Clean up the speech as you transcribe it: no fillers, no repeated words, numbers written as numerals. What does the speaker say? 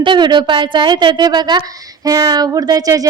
Video पाहायचा आहे. तर ते बघा, ह्या उडदाच्या ज्या.